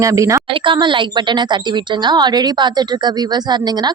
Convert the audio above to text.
அப்படின்னா மறக்காம லைக் பட்டனை தட்டி விட்டுருங்க. ஆல்ரெடி பார்த்துட்டு இருக்க வியூவர்ஸாக இருந்தீங்கன்னா.